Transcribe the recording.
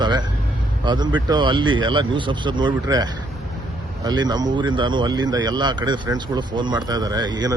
ಅದನ್ನ ಬಿಟ್ಟು ಅಲ್ಲಿ ಎಲ್ಲ ನ್ಯೂಸ್ ಹಬ್ಸೋದು ನೋಡ್ಬಿಟ್ರೆ ಅಲ್ಲಿ ನಮ್ಮ ಊರಿಂದಾನು ಅಲ್ಲಿಂದ ಎಲ್ಲ ಕಡೆ ಫ್ರೆಂಡ್ಸ್ಗಳು ಫೋನ್ ಮಾಡ್ತಾ ಇದ್ದಾರೆ. ಏನು.